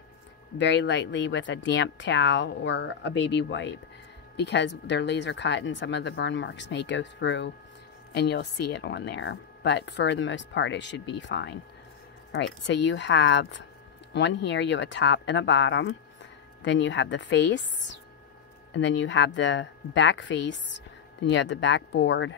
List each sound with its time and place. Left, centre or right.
0.6 s speech: left